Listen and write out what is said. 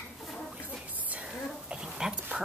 What is this? I think that's